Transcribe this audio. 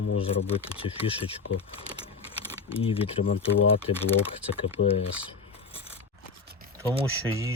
Зробити цю фішечку і відремонтувати блок ЦКПС. Тому що її.